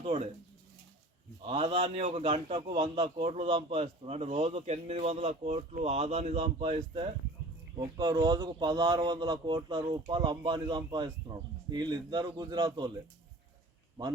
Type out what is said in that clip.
తోడే. ఆదాని ఒక గంటకు 100 కోట్లు సంపాదిస్తున్నాడు. అంటే రోజుకు 800 కోట్లు ఆదాని సంపాదిస్తే ఒక్క రోజుకు 1600 కోట్ల రూపాయలు అంబానీ సంపాదిస్తున్నాడు. వీళ్ళిద్దరు గుజరాత్ వాళ్ళే. మన.